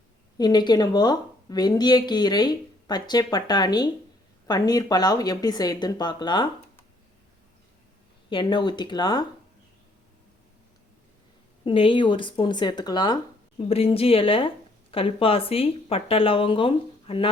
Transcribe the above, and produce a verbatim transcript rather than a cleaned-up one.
இன்றைக்கி நம்ம வெந்தயக்கீரை பச்சை பட்டாணி பன்னீர் பலாவ் எப்படி செய்யுதுன்னு பார்க்கலாம். எண்ணெய் ஊற்றிக்கலாம். நெய் ஒரு ஸ்பூன் சேர்த்துக்கலாம். பிரிஞ்சி இலை, கல்பாசி, பட்டை லவங்கம், அன்னா.